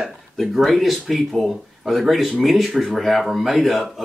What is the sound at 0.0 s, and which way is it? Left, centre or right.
Speech, centre.